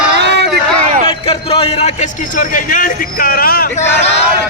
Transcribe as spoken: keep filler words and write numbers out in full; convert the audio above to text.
ಅಂಬೇಡ್ಕರ್ ದ್ರೋಹಿ ರಾಕೇಶ್ ಕಿಶೋರ್ಗೆ ಹೇಳಿ ಧಿಕ್ಕಾರ.